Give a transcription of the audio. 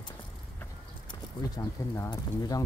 보이지 않겠나. 정류장.